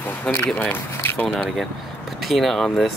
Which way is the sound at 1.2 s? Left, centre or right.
Centre.